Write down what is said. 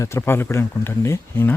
క్షేత్రపాలకుడు అనుకుంటండి ఈయన.